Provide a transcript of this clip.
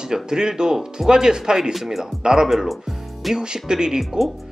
드릴도 두 가지의 스타일이 있습니다. 나라별로. 미국식 드릴이 있고.